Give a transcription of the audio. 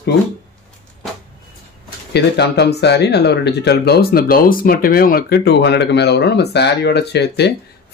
2. இது டம்டம் சாரி, நல்ல ஒரு டிஜிட்டல் பிளவுஸ். இந்த பிளவுஸ் மட்டுமே உங்களுக்கு 200க்கு மேலே வரும். நம்ம சாரியோட சேர்த்து.